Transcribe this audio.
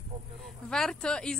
Warto i